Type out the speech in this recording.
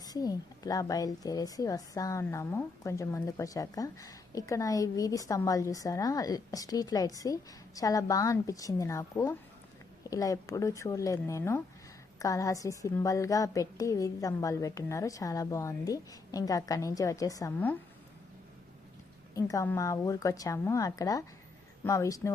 అట్లా బయలుదేరేసి వస్తూ ఉన్నాము. కొంచెం ముందుకు వచ్చాక ఇక్కడ ఈ వీధి స్తంభాలు చూసారా, స్ట్రీట్ లైట్స్ చాలా బాగా అనిపించింది నాకు. ఇలా ఎప్పుడూ చూడలేదు నేను. కాళహస్తి సింబల్గా పెట్టి వీధి స్తంభాలు పెట్టున్నారు, చాలా బాగుంది. ఇంకా అక్కడి నుంచి వచ్చేసాము. ఇంకా మా ఊరికి వచ్చాము. అక్కడ మా విష్ణు.